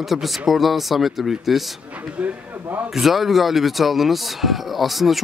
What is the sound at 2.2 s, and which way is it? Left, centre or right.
Speech, right.